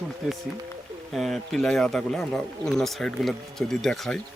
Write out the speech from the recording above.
তুলতেছি পিলাই আদাগুলো। আমরা অন্য সাইডগুলো যদি দেখাই।